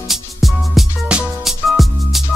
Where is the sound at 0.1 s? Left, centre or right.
Centre.